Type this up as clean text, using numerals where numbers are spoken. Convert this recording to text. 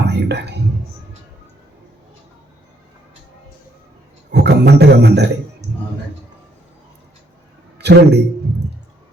అయి ఉండాలి, ఒక మంటగా మండాలి. చూడండి.